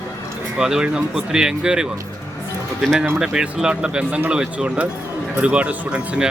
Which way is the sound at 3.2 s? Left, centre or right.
Centre.